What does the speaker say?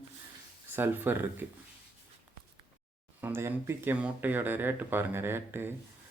Sulphur இருக்குது. அந்த NPK மூட்டையோட rate பாருங்கள். ரேட்டு.